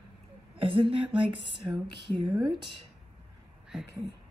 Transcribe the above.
Isn't that like so cute? Okay.